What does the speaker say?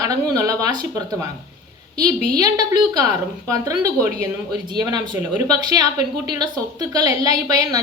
അടങ്ങുമെന്നുള്ള വാശിപ്പുറത്ത് വാങ്ങും. ഈ BMW കാറും 12 കോടിയൊന്നും ഒരു ജീവനാംശമില്ല. ഒരു പക്ഷേ ആ പെൺകുട്ടിയുടെ സ്വത്തുക്കളെല്ലാം ഈ പയ്യൻ